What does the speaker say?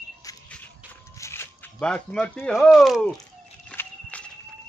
बासमती हो।